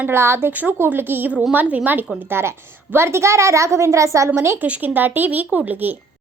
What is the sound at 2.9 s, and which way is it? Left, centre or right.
A woman's voice, right.